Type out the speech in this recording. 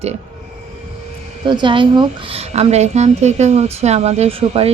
তো যাই হোক, আমরা এখান থেকে হচ্ছে আমাদের সুপারি।